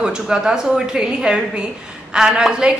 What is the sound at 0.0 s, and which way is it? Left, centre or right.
A woman's voice, centre.